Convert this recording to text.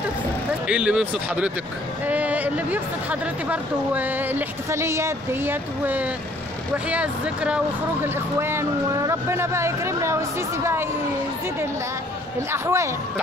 إيه اللي بيبسط حضرتك؟ اللي بيبسط حضرتي برضو الاحتفاليات ديت وإحياء الذكرى وخروج الإخوان، وربنا بقى يكرمنا والسيسي بقى يزيد الأحوال.